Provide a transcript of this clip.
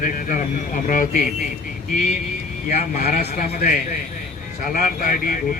Director Amravati, की या महाराष्ट्रामध्ये सालार तायडी.